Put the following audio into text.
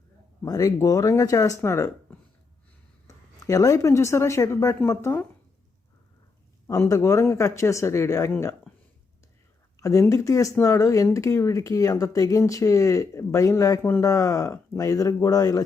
మరీ ఘోరంగా చేస్తున్నాడు. ఎలా అయిపోయింది చూసారా షటిల్ బ్యాట్ మొత్తం, అంత ఘోరంగా కట్ చేశాడు వీడు ఏకంగా. అది ఎందుకు తీస్తున్నాడు, ఎందుకు వీడికి అంత తెగించి భయం లేకుండా నా ఎదురుకు కూడా ఇలా.